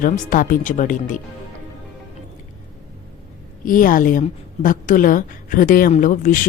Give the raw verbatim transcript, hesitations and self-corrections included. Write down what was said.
స్థాపించబడింది. ఈ ఆలయం భక్తుల హృదయంలో విశేష.